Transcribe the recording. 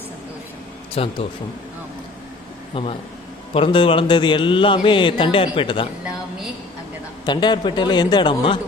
சந்தோஷம். சந்தோஷம். ஆமாம். ஆமாம். பிறந்தது வளர்ந்தது எல்லாமே தண்டையார்பேட்டை தான். எல்லாமே அங்கே தான். தண்டையார்பேட்டையில் எந்த இடம்மா?